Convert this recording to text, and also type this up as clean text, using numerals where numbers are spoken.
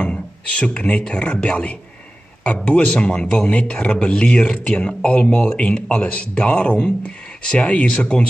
Soek net rebellie. 'n Bose man wil net rebelleer teen almal en alles. Daarom sê hy, hier is 'n.